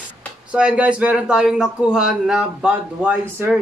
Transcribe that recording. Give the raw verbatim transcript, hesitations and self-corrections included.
So ayan guys, meron tayong nakuha na Budweiser.